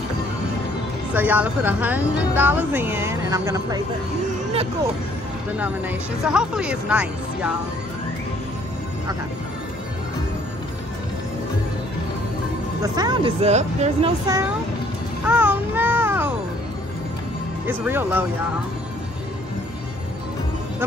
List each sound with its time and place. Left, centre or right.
1.1 s speech: centre
5.6 s speech: centre
12.8 s speech: centre
15.2 s music: centre
17.6 s speech: centre